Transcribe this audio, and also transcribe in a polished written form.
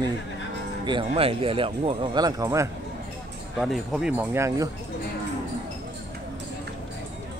นี่เลี้ยงไม่เรื่อยแล้ว งัวก็กำลังเข้ามา ตอนนี้พอมีหม่องย่างอยู่